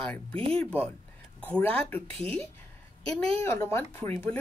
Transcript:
বীৰবল ঘোঁৰাত উঠি এনেই অলপমান ফুৰিবলৈ।